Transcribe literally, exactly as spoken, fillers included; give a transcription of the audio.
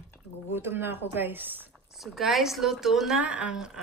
Gugutom na ako, guys. So guys, luto na ang